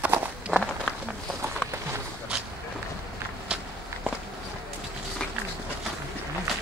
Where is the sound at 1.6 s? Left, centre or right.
Centre.